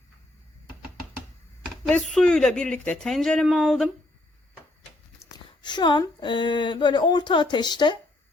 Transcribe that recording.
Ve suyuyla birlikte tencereme aldım. Şu an böyle orta ateşte.